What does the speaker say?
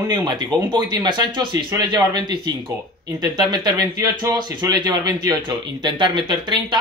Un neumático un poquitín más ancho, si suele llevar 25, intentar meter 28, si suele llevar 28, intentar meter 30.